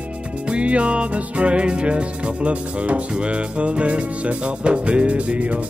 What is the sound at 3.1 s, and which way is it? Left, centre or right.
Speech, right.